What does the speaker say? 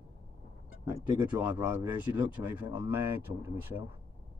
That digger driver over there, she looked at me and think I'm mad talking to myself.